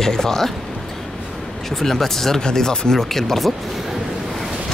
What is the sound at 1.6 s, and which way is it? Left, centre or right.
Speech, centre.